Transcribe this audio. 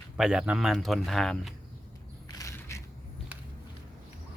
ประหยัดน้ำมันทนทาน